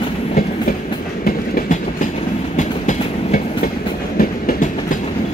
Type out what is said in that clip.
(no speech)